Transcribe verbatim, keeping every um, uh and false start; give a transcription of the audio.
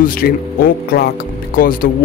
Used in o'clock because the.